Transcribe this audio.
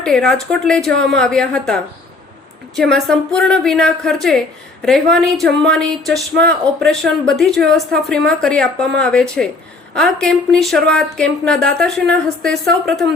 માટે રાજકોટ લઈ જવામાં આવ્યા હતા, જેમાં સંપૂર્ણ વિના ખર્ચે રહેવાની, જમવાની, ચશ્મા, ઓપરેશન બધી જ વ્યવસ્થા ફ્રીમાં કરી આપવામાં આવે છે. આ કેમ્પની શરૂઆત કેમ્પના દાતાશ્રીના હસ્તે સૌ પ્રથમ.